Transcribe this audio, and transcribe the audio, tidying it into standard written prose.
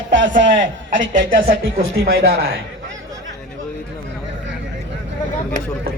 तास आहे आणि त्याच्यासाठी कुस्ती मैदान आहे. बघितलं ना.